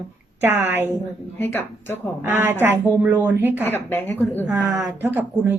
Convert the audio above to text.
จ่าย ให้กับเจ้าของบ้าน จ่าย home loan ให้กับ ให้กับแบงค์ให้คนอื่น เท่ากับคุณ